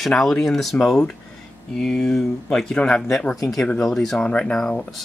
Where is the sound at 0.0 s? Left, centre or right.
Centre.